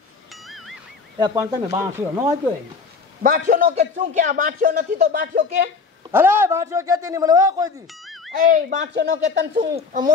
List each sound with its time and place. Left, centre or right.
0.3 s music: centre
1.1 s speech: centre
3.2 s a man's voice: right
6.1 s speech: centre
7.9 s music: centre
8.5 s a man's voice: right